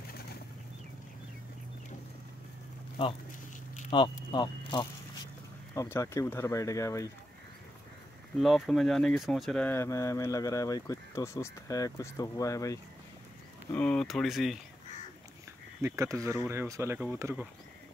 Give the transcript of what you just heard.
आओ आओ आओ आओ, अब जाके उधर बैठ गया भाई। लॉफ्ट में जाने की सोच रहा है, हमें लग रहा है भाई कुछ तो सुस्त है, कुछ तो हुआ है भाई। थोड़ी सी दिक्कत ज़रूर है उस वाले कबूतर को।